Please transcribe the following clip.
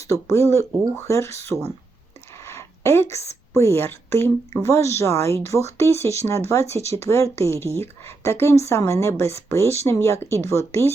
Вступили у Херсон. Експерти вважають 2024 рік таким саме небезпечним, як і